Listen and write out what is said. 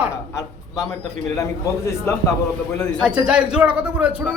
আর বাম একটা ফিমেল, এটা আমি বলতে চাইছিলাম, তারপর আপনি বলে দিয়েছেন। আচ্ছা যাই হোক, জোড়াটা কত পড়বে? ছোট।